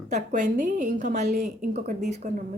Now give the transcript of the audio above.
తక్కువైంది. ఇంకా మళ్ళీ ఇంకొకటి తీసుకొని రమ్మని.